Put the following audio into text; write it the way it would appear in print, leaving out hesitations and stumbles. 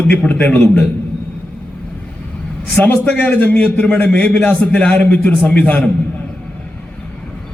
ബോധ്യപ്പെടുത്തേണ്ടതുണ്ട്. സമസ്ത കേരള ജംഇയ്യത്തുലമയുടെ മേൽവിലാസത്തിൽ ആരംഭിച്ചൊരു സംവിധാനം.